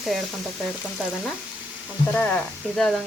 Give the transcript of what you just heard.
ಕೈ ಆಡ್ಕೊತ ಕೈ ಆಡ್ಕೊತ ಅದನ್ನು ಒಂಥರ ಇದಾದಂಗೆ.